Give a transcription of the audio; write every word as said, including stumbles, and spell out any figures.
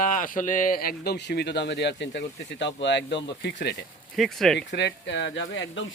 আসলে একদম সীমিত দামে দেওয়ার চিন্তা করতেছি, তাও একদম ফিক্স রেটে। Fix rate. Fix rate যাবে একদম।